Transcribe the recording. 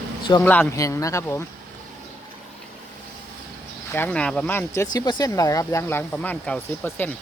ช่วงล่างแห้งนะครับผม ยางหน้าประมาณ 70%ได้ครับยางหลังประมาณ 90%